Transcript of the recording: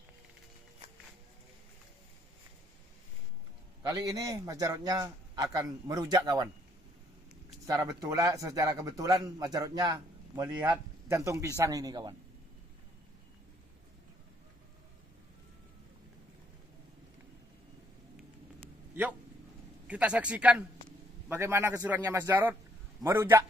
Kali ini Mas Jarotnya akan merujak kawan. Secara kebetulan Mas Jarotnya melihat jantung pisang ini kawan. Yuk kita saksikan bagaimana keseruannya Mas Jarot merujak.